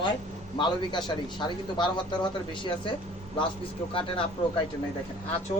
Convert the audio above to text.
মালবিকা শাড়ি, শাড়ি কিন্তু 12 হাত 13 হাতের বেশি আছে। ব্লাউজ পিস কেউ কাটেন, আপনারাও কাটেন নাই। দেখেন আঁচল।